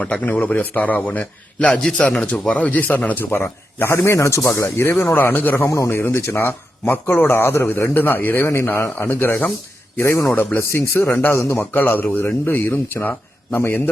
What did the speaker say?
டக்குன்னு இவ்வளவு பெரிய ஸ்டார் ஆகும்னு. இல்ல அஜித் சார் நினைச்சிருப்பாரா, விஜய் சார் நினைச்சிருப்பாரா? யாருமே நினைச்சு பார்க்கல. இறைவனோட அனுகிரகம்னு ஒண்ணு இருந்துச்சுன்னா மக்களோட ஆதரவு, இது ரெண்டு தான். இறைவனின் அனுகிரகம், இறைவனோட பிளெஸ்ஸிங்ஸ், ரெண்டாவது வந்து மக்கள் ஆதரவு, இது ரெண்டு இருந்துச்சுன்னா நம்ம எந்த